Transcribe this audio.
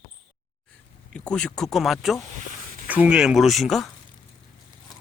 이 꽃이 그거 맞죠? 중에 무릇인가?